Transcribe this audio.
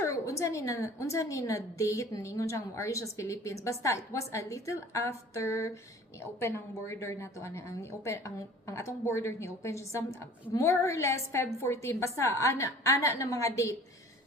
Unsa ni na date ningon siyang mo siya sa Philippines. Basta it was a little after ni open ang border na to, ana ang ni open ang atong border, ni open siya some more or less Feb 14, basta ana na mga date.